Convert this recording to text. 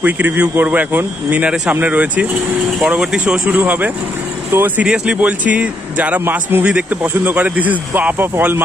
Quick review করবো এখন, মিনারের সামনে রয়েছি, পরবর্তী শো শুরু হবে। তো সিরিয়াসলি বলছি, যারা মাস মুভি দেখতে পছন্দ করে, this is বাপ অফ অল।